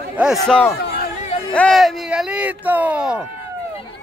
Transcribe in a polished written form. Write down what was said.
Eso. ¡Eh, Miguelito!